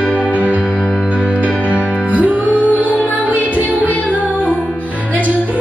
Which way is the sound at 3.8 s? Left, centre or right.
Left.